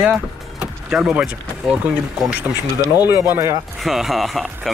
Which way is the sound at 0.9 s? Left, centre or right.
Centre.